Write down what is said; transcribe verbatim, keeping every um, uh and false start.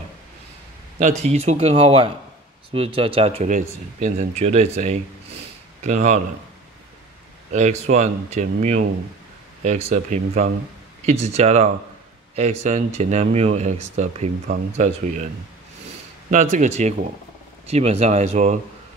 那提出根号外，是不是就要加绝对值，变成绝对值 a 根号的 x 一减 mu x 的平方，一直加到 xn 减掉 mu x 的平方，再除以 n。那这个结果基本上来说。